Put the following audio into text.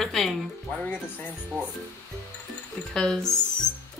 Thing. Why do we get the same score? Because.